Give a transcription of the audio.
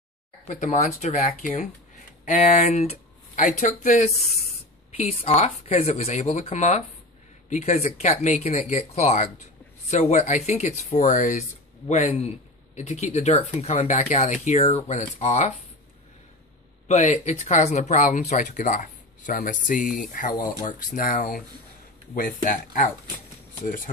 With the monster vacuum, and I took this piece off because it was able to come off because it kept making it get clogged. So what I think it's for is to keep the dirt from coming back out of here when it's off, but it's causing a problem, so I took it off. So I'm going to see how well it works now with that out. So just